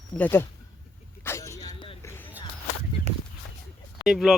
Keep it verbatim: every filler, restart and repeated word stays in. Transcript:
લે ચાલ. બ્લોગ.